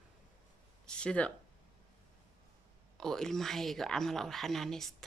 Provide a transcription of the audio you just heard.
Sida oo ilmahayga camal u xanaaneysta.